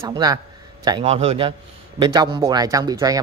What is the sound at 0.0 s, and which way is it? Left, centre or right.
Speech, centre.